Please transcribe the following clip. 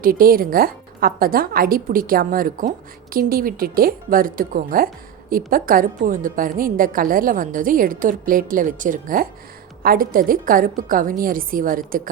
விட்டுட்டே இருங்க. அப்போ தான் அடி பிடிக்காமல் இருக்கும். கிண்டி விட்டுட்டே வறுத்துக்கோங்க. இப்போ கருப்பு உளுந்து பாருங்கள், இந்த கலரில் வந்தது எடுத்து ஒரு பிளேட்டில் வச்சுருங்க. அடுத்தது கருப்பு கவுனி அரிசி வறுத்துக்கலாம்.